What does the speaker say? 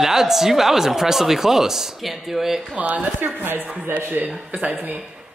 That was impressively close. Can't do it. Come on, that's your prized possession, besides me.